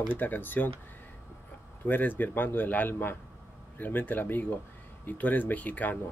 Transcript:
Bonita canción. Tú eres mi hermano del alma, realmente el amigo, y tú eres mexicano.